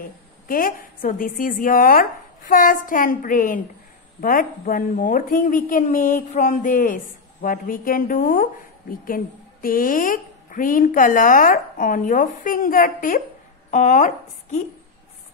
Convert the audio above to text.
Okay, so this is your first handprint. But one more thing we can make from this. What we can do? We can take green color on your fingertip और इसकी